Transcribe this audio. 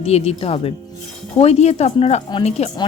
দিয়ে দিতে হবে। খই দিয়ে তো আপনারা অনেকে।